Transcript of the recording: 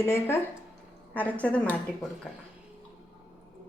ഇതിലേക്ക് അരച്ചത് മാറ്റി കൊടുക്കുക.